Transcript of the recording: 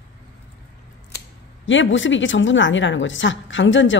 얘 모습이 이게 전부는 아니라는 거죠. 자, 강전지역.